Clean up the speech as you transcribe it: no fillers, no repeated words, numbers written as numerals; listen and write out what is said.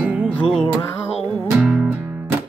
Move around.